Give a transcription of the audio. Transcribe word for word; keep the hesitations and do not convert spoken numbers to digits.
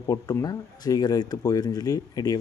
போட்டோம்னா சீக்கிரம் இத்து போயிருன்னு சொல்லி ஐடியா.